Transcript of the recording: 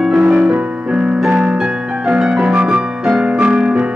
(no speech)